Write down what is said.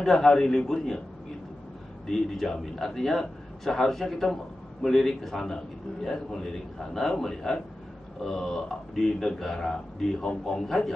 Ada hari liburnya gitu, dijamin. Artinya seharusnya kita melirik ke sana gitu ya, melirik ke sana, melihat di negara di Hong Kong saja.